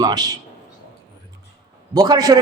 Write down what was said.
মাস। Bukhari.